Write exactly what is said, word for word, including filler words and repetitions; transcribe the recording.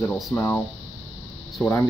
It'll smell. So what I'm